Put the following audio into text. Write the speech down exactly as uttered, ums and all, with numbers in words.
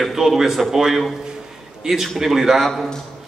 Todo esse apoio e disponibilidade.